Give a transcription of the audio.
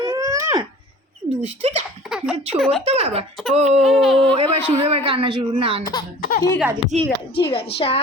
দুষ্টুটা ছোট্ট বাবা। ও এবার শুরু, এবার কান্না শুরু। না না, ঠিক আছে ঠিক আছে ঠিক আছে।